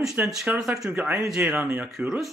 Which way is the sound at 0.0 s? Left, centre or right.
Centre.